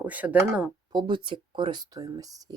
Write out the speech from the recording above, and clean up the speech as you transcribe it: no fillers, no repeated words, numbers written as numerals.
У щоденному побуті користуємось.